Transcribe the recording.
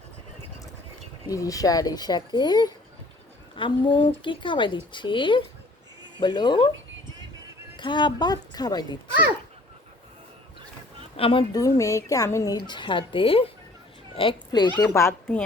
ইরিশা আর ঈশাকে আম্মু কি খাবার দিচ্ছি বলো? খাবার দিচ্ছি। আমার দুই মেয়েকে আমি নিজ হাতে এক প্লেটে ভাত নিয়ে।